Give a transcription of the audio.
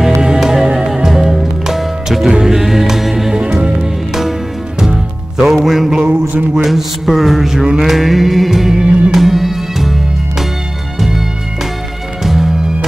Today. The wind blows and whispers your name.